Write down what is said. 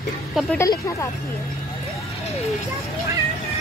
Computer लिखना तो आती है।